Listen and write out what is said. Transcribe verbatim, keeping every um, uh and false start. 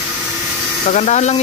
Kagandahan lang.